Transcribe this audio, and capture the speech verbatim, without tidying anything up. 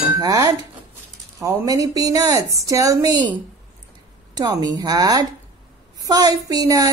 Had how many peanuts? Tell me. Tommy had five peanuts.